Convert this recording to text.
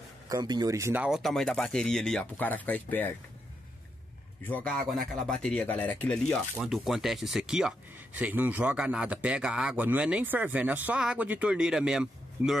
Cambinho original, olha o tamanho da bateria ali, ó, pro cara ficar esperto. Joga água naquela bateria, galera. Aquilo ali, ó, quando acontece isso aqui, ó, vocês não jogam nada. Pega água, não é nem fervendo, é só água de torneira mesmo.